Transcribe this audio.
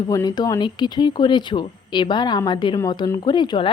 জীবনে তো অনেক কিছুই করেছো, এবার আমাদের মতন করে চলার।